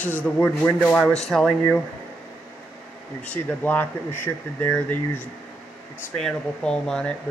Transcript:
This is the wood window I was telling you. You see the block that was shifted there. They used expandable foam on it, but